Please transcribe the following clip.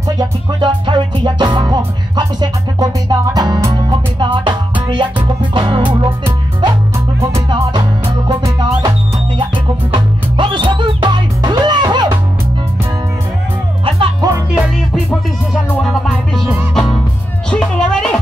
So you think we don't carry you just a come. Come say I can come in order, I can come in order, and we have to come pick up the rule of the. I can come in order, I can come in order, and we have to come pick up. But we say move by level. I'm not going there, leave people business alone and my business. See me, you ready?